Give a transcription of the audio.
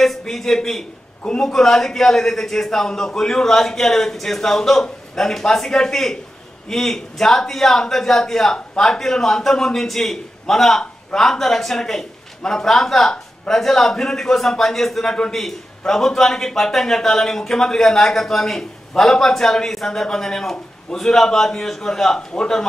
BJP కుమ్ముక్కు రాజకీయాలు ఏదైతే చేస్తా ఉందో, కొల్యూరు రాజకీయాలు ఏదైతే చేస్తా ఉందో దాన్ని పసిగట్టి ఈ జాతీయ అంతర్జాతీయ పార్టీలను అంతమొందించి మన ప్రాంత రక్షణకై, మన ప్రాంత ప్రజల అభ్యున్నతి కోసం పనిచేస్తున్నటువంటి ప్రభుత్వానికి పట్టం కట్టాలని, ముఖ్యమంత్రి గారి నాయకత్వాన్ని బలపరచాలని ఈ సందర్భంగా నేను హుజూరాబాద్ నియోజకవర్గ ఓటర్.